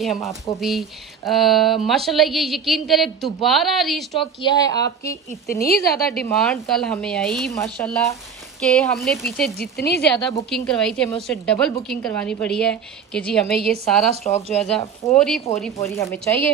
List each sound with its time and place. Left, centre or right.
0.0 s speech: centre
4.2 s a woman's voice: centre
5.6 s a woman's voice: left
6.2 s speech: centre
9.6 s a woman's voice: left
10.3 s speech: centre
14.2 s speech: left
14.6 s a woman's voice: centre